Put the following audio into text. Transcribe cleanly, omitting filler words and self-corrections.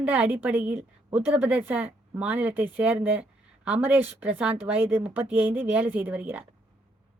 அடிப்படையில் உத்தரப்பிரதேச மாநிலத்தை சேர்ந்த அமரேஷ் பிரசாந்த், வயது 35, வேலை செய்து வருகிறார்.